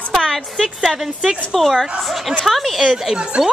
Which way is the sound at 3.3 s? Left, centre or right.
Right.